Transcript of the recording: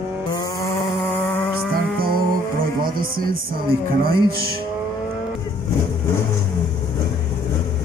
Startao broj 20 Salih Karajić.